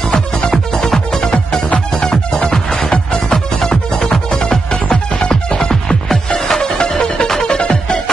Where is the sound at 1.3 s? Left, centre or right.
Left.